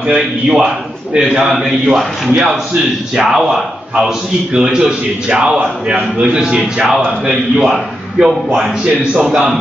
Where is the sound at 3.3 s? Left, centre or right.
Centre.